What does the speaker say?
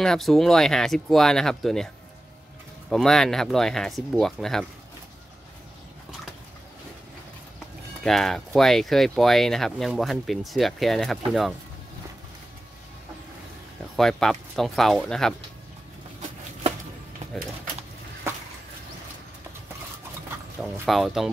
นะครับ สูง 150 กว่านะครับ ตัวเนี้ย ประมาณนะครับ 150 บวกนะครับ กะควายเคยปล่อยนะครับ ยังบ่ทันเป็นเชือกแท้นะครับ พี่น้อง ก็คอยปรับต้องเฝ้านะครับ ต้องเฝ้าต้อง